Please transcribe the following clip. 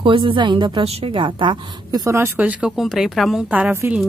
Coisas ainda pra chegar, tá? Que foram as coisas que eu comprei pra montar a vilinha.